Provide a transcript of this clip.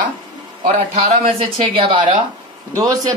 और 18 में से 6 गया 12, 2 से।